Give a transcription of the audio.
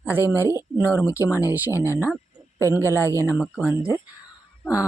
அதே மாதிரி இன்னொரு முக்கியமான விஷயம் என்னென்னா, பெண்களாகிய நமக்கு வந்து.